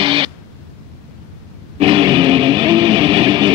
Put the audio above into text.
(no speech)